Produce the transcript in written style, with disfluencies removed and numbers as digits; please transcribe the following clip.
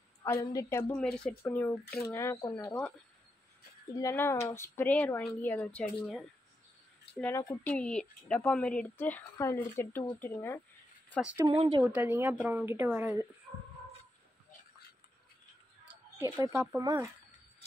அது வந்து டப்பு மாரி செட் பண்ணி விட்ருங்க கொஞ்ச நேரம். இல்லைன்னா ஸ்ப்ரேயர் வாங்கி அதை வச்சு அடிங்க. இல்லைன்னா குட்டி டப்பா மாரி எடுத்து அதில் எடுத்து எடுத்து ஊற்றிடுங்க. ஃபஸ்ட்டு மூஞ்ச ஊற்றாதீங்க, அப்புறம் உங்ககிட்ட வராது. ஓகே, போய் பார்ப்போமா?